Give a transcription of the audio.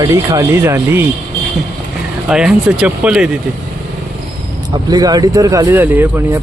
गाडी खाली झाली. अयांचं चप्पल आहे तिथे. आपली गाडी तर खाली झाली आहे, पण या.